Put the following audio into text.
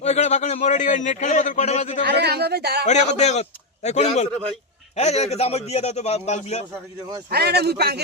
ওই করে বাকনে মোরে নেট খানে বদল কয়টা বাজে তো? আরে আমরা ভাই দাঁড়া। ওই এখন দেখ, এই কোন বল। এই জামাই দিয়ে দাও তো বালগুলা। আরে মুই।